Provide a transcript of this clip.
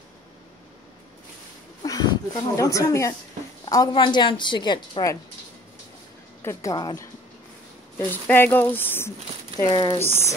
Come on, don't tell me. I'll run down to get bread. Good God. There's bagels. There's.